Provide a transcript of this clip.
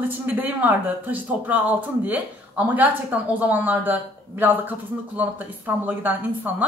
İçin bir deyim vardı, taşı toprağı altın diye. Ama gerçekten o zamanlarda biraz da kafasını kullanıp da İstanbul'a giden insanlar.